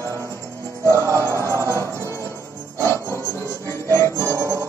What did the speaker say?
Από το σπίτι.